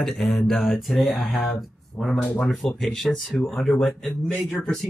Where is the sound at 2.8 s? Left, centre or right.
Centre.